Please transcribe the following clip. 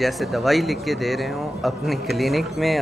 जैसे दवाई लिख के दे रहे हों अपनी क्लिनिक में।